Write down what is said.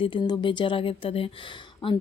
ತಿಂದು ಬೇಜಾರಾಗಿರ್ತದೆ. ಅಂತ.